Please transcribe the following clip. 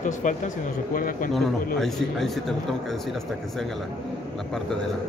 Faltan? Si nos recuerda cuánto. No, ahí sí te lo tengo que decir hasta que se haga la parte de la.